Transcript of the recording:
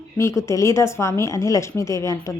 మీకు తెలీదా స్వామి అని లక్ష్మీదేవి అంటుంది.